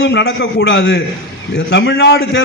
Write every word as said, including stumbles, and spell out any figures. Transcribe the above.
நடக்கக்கூடாது. தமிழ்நாடு தேர்தல்.